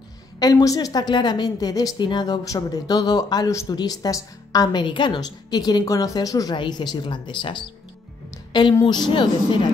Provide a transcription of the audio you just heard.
El museo está claramente destinado sobre todo a los turistas americanos que quieren conocer sus raíces irlandesas. El Museo de Cera.